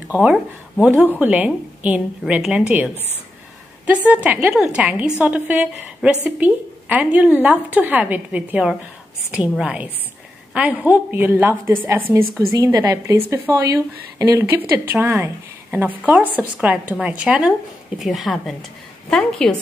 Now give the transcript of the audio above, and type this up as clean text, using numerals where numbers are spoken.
or Modhoo Khuleng in red lentils. This is a little tangy sort of a recipe and you'll love to have it with your steamed rice. I hope you love this Assamese cuisine that I place before you and you'll give it a try. And of course, subscribe to my channel if you haven't. Thank you.